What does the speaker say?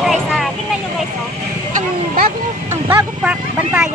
Guys, tingnan nyo guys, oh. Ang bago park Bantayan.